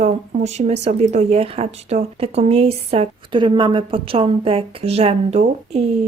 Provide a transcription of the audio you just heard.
To musimy sobie dojechać do tego miejsca, w którym mamy początek rzędu i